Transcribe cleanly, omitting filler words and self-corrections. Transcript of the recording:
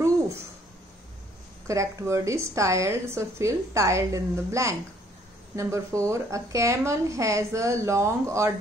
Roof. Correct word is tiled, so fill tiled in the blank. Number 4, a camel has a long or